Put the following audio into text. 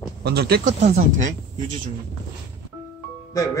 완전 깨끗한 상태 유지 중입니다. 네.